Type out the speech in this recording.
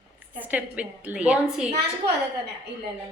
Step with layer. ಬೋನ್ಸಿ. ನನಗೂ ಅದೇ ತಾನೆ. ಇಲ್ಲ ಇಲ್ಲ.